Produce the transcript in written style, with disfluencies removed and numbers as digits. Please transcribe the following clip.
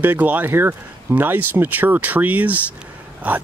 Big lot here, nice mature trees.